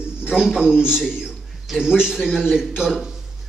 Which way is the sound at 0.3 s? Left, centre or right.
Centre.